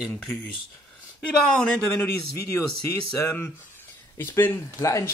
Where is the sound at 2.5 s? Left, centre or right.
Left.